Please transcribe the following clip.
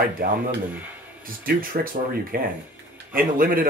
Down them and just do tricks wherever you can. In a limited